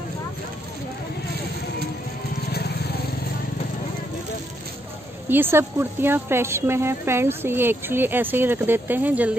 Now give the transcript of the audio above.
ये सब कुर्तियाँ फ्रेश में हैं फ्रेंड्स, ये एक्चुअली ऐसे ही रख देते हैं जल्दी।